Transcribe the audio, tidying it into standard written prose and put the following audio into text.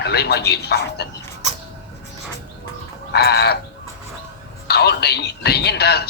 ก็เลยมายืนฟังกัน เขาได้ยินแต่